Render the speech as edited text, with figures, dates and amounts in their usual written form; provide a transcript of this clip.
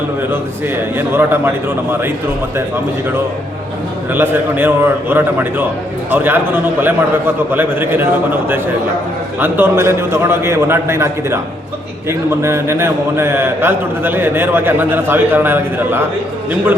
ವಿರೋಧಿಸಿ ಏನು ಹೋರಾಟ ಮಾಡಿದ್ರು ನಮ್ಮ ರೈತರು ಮತ್ತು ಸ್ವಾಮೀಜಿಗಳು ಇವರೆಲ್ಲ ಸೇರ್ಕೊಂಡು ಏನು ಹೋರಾಟ ಮಾಡಿದ್ರು, ಅವ್ರಿಗೆ ಯಾರಿಗೂ ಕೊಲೆ ಮಾಡಬೇಕು ಅಥವಾ ಕೊಲೆ ಬೆದರಿಕೆ ನೀಡಬೇಕು ಅನ್ನೋ ಉದ್ದೇಶ ಇಲ್ಲ. ಅಂಥವ್ರ ಮೇಲೆ ನೀವು ತೊಗೊಂಡೋಗಿ 109 ಹಾಕಿದ್ದೀರಾ. ಈಗ ಮೊನ್ನೆ ಕಾಲು ತುಳಿತದಲ್ಲಿ ನೇರವಾಗಿ 11 ಜನ ಸಾವಿಗೆ ಕಾರಣ ಆಗಿದ್ದೀರಲ್ಲ, ನಿಮ್ಗಳ.